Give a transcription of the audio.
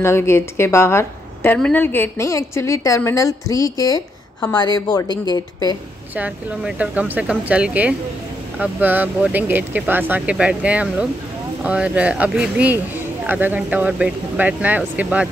Terminal gate के बाहर, terminal gate नहीं, एक्चुअली टर्मिनल 3 के हमारे बोर्डिंग गेट पे 4 किलोमीटर कम से कम चल के अब बोर्डिंग गेट के पास आके बैठ गए हम लोग। और अभी भी आधा घंटा और बैठना है, उसके बाद।